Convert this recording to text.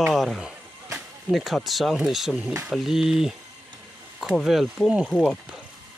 Ni khat 2024 khawvel pum huap.